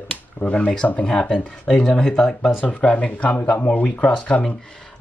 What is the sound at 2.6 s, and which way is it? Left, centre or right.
Speech, left.